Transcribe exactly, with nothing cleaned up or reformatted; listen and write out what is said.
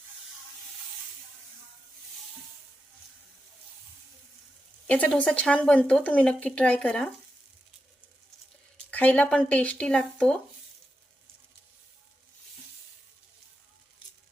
याचा डोसा छान बनतो, तुम्ही नक्की ट्राय करा. खायला पण टेस्टी लागतो.